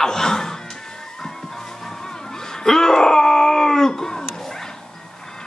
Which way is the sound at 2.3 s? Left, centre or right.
Centre.